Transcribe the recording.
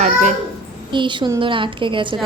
পারবে। কি সুন্দর আটকে গেছে।